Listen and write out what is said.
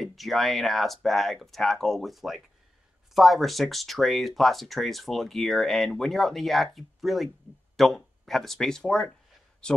A giant ass bag of tackle with like 5 or 6 trays, plastic trays full of gear. And when you're out in the Yaak, you really don't have the space for it. So